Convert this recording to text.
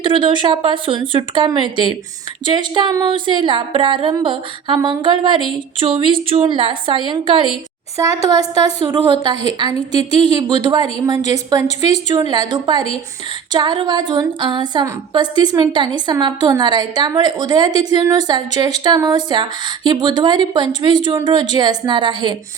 पितृदोषापासून सुटका मिळते. ज्येष्ठ अमावस्येला प्रारंभ हा मंगळवारी 24 जूनला सायंकाळी 7 वाजता सुरू होत आहे आणि तिथी ही बुधवारी म्हणजेच 25 जूनला दुपारी 4 वाजून 35 मिनिटांनी समाप्त होणार आहे. त्यामुळे उदयातिथीनुसार ज्येष्ठ अमावस्या ही बुधवारी 25 जून रोजी असणार आहे.